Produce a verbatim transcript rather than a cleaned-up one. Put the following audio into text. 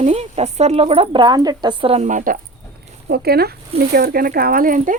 టస్సర్లో కూడా బ్రాండెడ్ టస్సర్ అనమాట, ఓకేనా? మీకు ఎవరికైనా కావాలి అంటే.